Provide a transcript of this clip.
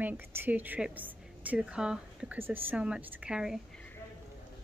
Make two trips to the car because there's so much to carry.